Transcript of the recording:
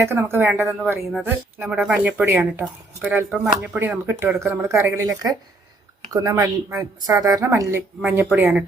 നമുക്ക് വേണ്ടതെന്ന് പറയുന്നത് നമ്മുടെ മഞ്ഞപ്പൊടിയാണ് കേട്ടോ. അപ്പോൾ ഒരല്പം മഞ്ഞപ്പൊടി നമുക്ക് ഇട്ട് കൊടുക്കാം. നമ്മൾ കറികളിലൊക്കെ വെക്കുന്ന സാധാരണ മഞ്ഞപ്പൊടിയാണ്.